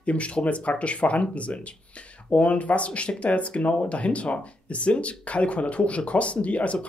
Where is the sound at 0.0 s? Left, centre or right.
Left.